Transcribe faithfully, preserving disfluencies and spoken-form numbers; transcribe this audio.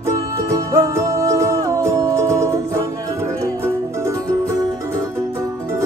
Bones on that bread.